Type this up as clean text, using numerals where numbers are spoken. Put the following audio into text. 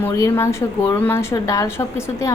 মুরগির মাংস, গরুর মাংস, ডাল সব কিছুতে।